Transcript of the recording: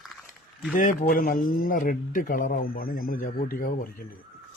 ഇതേപോലെ നല്ല റെഡ് കളറാകുമ്പോഴാണ് നമ്മൾ ജബോട്ടിക്കാബ പറിക്കേണ്ടത്.